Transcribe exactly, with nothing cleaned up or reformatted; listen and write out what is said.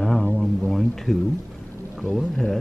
Now I'm going to go ahead.